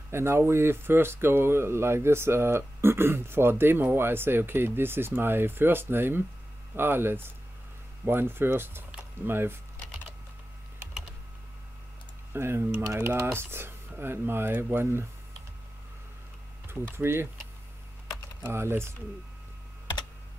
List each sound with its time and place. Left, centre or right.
0.1 s speech: right
12.3 s speech: right
16.6 s speech: right
18.4 s speech: right